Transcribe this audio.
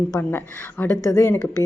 பண்ணேன். அடுத்தது எனக்கு.